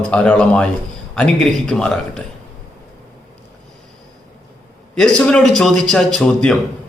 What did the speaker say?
ധാരാളമായി അനുഗ്രഹിക്കുമാറാകട്ടെ. യേശുവിനോട് ചോദിച്ച ചോദ്യം.